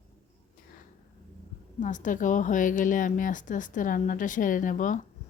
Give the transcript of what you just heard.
নাস্তা খাওয়া হয়ে গেলে আমি আস্তে আস্তে রান্নাটা সেরে নেব।